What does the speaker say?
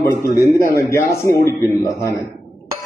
വെളുത്തുള്ളി എന്തിനാണ് ഗ്യാസിനെ ഓടിക്കുന്നില്ല സാധനം.